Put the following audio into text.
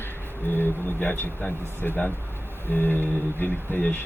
Bunu gerçekten hisseden, birlikte yaşayan.